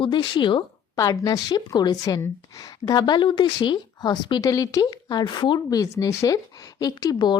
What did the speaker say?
উদেশিও partnership করেছেন। ধাবাল উদেশি hospitality আর food বিজনেসের একটি বড়।